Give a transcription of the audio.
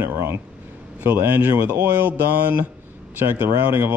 It wrong. Fill the engine with oil, done. Check the routing of